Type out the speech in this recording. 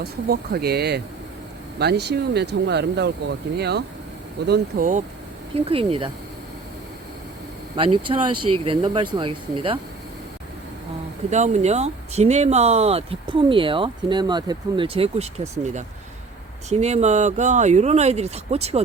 소박하게 많이 심으면 정말 아름다울 것 같긴 해요. 오돈토 핑크입니다. 16,000원씩 랜덤 발송하겠습니다. 그 다음은요, 디네마 대품이에요. 디네마 대품을 재입고시켰습니다. 디네마가 이런 아이들이 다 꽃이거든요.